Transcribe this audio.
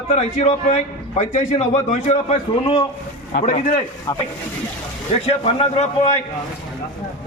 70, 80 रुपये, 85, 90, 200 रुपये सोनू. पुढे किती रे? 150 रुपये.